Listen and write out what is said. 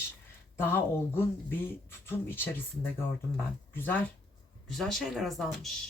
Daha olgun bir tutum içerisinde gördüm ben. Güzel, güzel şeyler azalmış.